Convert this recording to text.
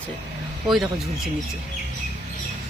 ওই দেখো ঝুলছে নিচে।